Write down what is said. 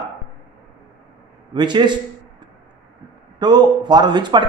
Which is to for which particular.